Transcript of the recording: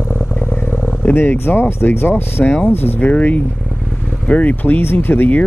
And the exhaust sounds is very, very pleasing to the ear.